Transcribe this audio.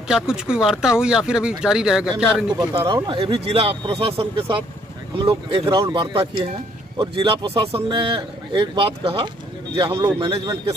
क्या कुछ कोई वार्ता हुई या फिर अभी जारी रहेगा? क्या रणनीति बता रहा हूँ ना, अभी जिला प्रशासन के साथ हम लोग एक राउंड वार्ता किए हैं और जिला प्रशासन ने एक बात कहा कि हम लोग मैनेजमेंट के।